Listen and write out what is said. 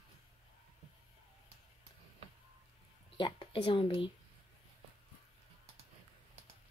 Yep, a zombie.